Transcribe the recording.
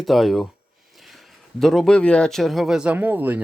Вітаю. Доробив я чергове замовлення.